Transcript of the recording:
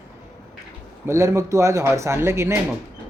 मल्हार, मग तू आज हॉर्स आणलं की नाही मग?